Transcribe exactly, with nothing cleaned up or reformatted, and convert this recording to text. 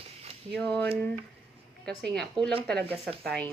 Yun. Kasi nga, kulang talaga sa time.